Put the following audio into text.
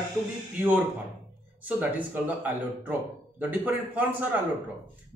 To be pure form. So that is called the allotrope. The different forms are allotrope.